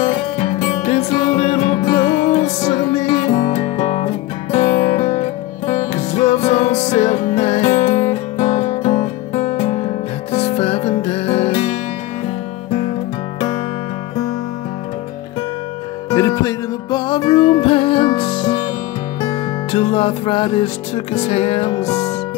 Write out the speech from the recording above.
Dance a little closer to me, 'cause love's on sale tonight at this five and dime. And he played in the barroom pants till arthritis took his hands.